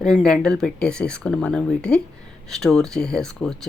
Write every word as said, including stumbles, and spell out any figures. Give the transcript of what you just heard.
రెండు ఎండలు పెట్టేసేసుకుని మనం వీటిని స్టోర్ చేసేసుకోవచ్చు.